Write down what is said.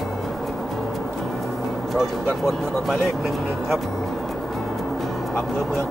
เราอยู่กันบนถนนหมายเลข11ครับ อำเภอเมือง